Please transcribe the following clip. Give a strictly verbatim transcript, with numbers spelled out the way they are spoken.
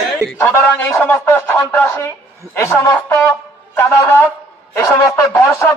সুতরাং এই সমস্ত সন্ত্রাসী, এই সমস্ত চাঁদাবাজ, এই সমস্ত ধর্ষক।